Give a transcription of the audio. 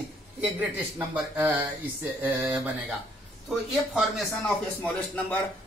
ये greatest number इससे बनेगा। तो ये formation of smallest number.